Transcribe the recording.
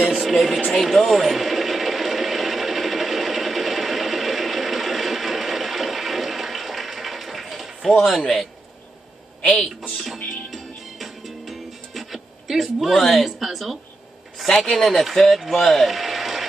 This gravy train going. Okay, 400. H. There's one in this puzzle. Second and the third word.